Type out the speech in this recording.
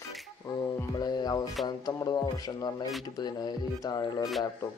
നമ്മൾ അവസാനത്തെ നമ്മുടെ ഓപ്ഷൻ എന്ന് പറഞ്ഞാൽ 20,000 താഴെയുള്ള ഒരു ലാപ്ടോപ്പ്.